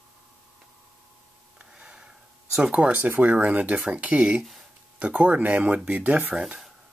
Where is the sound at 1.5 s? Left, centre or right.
Centre.